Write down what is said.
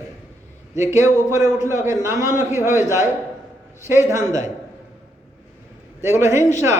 যে কেউ উপরে উঠলে ওকে নামানো কীভাবে যায় সেই ধান্দায়। এগুলো হিংসা।